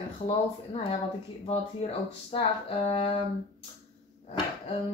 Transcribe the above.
Geloof, nou ja, wat hier ook staat. Een